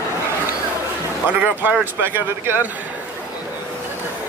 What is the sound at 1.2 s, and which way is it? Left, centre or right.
Speech, centre.